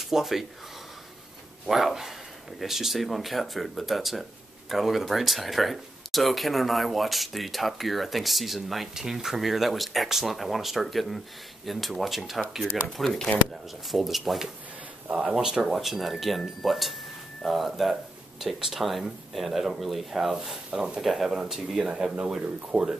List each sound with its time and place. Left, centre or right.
0.0 s speech: centre
1.7 s speech: centre
21.0 s speech: centre